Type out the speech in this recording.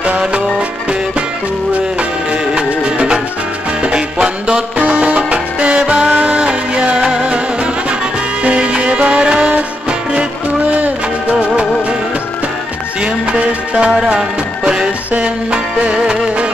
Lo que tú eres. Y cuando tú te vayas, te llevarás recuerdos, siempre estarán presentes.